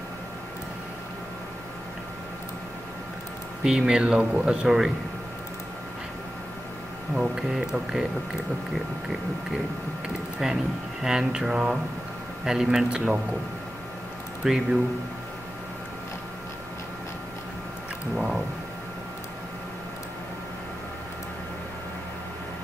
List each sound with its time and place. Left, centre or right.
3.6 s speech: centre
7.2 s speech: centre
10.4 s speech: centre
14.4 s speech: centre
18.1 s a sound: centre